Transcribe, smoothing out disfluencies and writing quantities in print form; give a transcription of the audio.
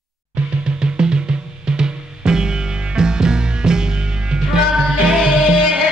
(no speech)